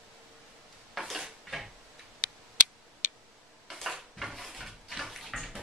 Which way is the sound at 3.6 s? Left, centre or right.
Centre.